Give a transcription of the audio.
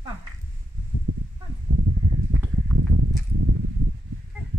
Vamos. Vamos.